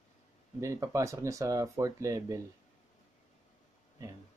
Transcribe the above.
And then ipapasok niya sa fourth level. Ayan.